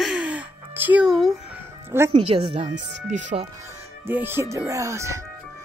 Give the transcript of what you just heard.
Q. Let me just dance before they hit the road.